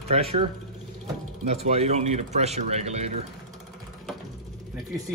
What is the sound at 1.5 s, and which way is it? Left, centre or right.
Speech, centre.